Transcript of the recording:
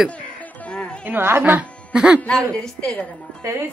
నాకు తెలిస్తే కదమ్మా.